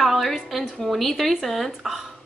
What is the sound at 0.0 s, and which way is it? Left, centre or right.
A woman's voice, centre.